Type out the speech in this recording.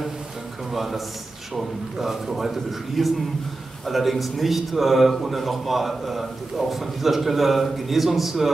Dann können wir das schon für heute beschließen. Allerdings nicht, ohne nochmal auch von dieser Stelle Genesungs-